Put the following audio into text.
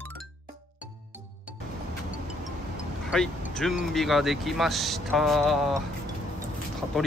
はい、準備ができました。蚊取